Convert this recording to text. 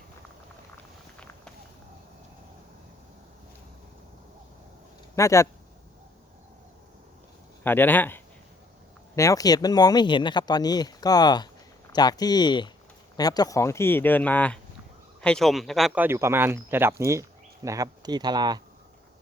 น่าจะ เดี๋ยวนะฮะ แนวเขตมันมองไม่เห็นนะครับ ตอนนี้ก็ จากที่ นะครับเจ้าของที่เดินมา ให้ชมนะครับ ก็อยู่ประมาณระดับนี้นะครับ ที่ทารา